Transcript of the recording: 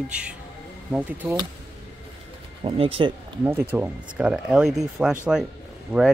Multitool. What makes it multi-tool? It's got an LED flashlight, red.